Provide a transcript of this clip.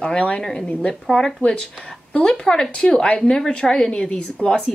Eyeliner and the lip product, which the lip product too, I've never tried any of these glossy